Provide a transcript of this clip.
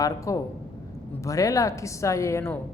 પારખો. ભરેલા ખિસ્સાએ એનો.